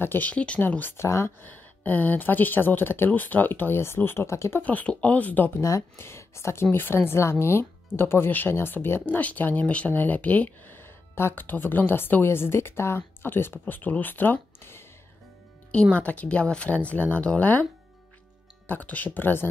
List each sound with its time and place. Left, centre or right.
0.0 s speech: left
0.3 s speech: left
0.6 s speech: left
0.9 s speech: left
1.4 s speech: left
4.6 s speech: left
5.6 s speech: left
5.9 s speech: left
9.0 s speech: left
15.7 s speech: centre
18.7 s speech: left